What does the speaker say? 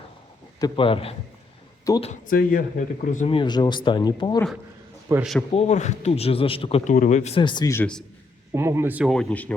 Тепер тут це є, я так розумію, вже останній поверх. Перший поверх, тут же заштукатурили, все свіже, умовно сьогоднішнє.